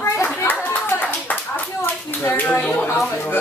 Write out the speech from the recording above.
I feel like you narrate a comic book.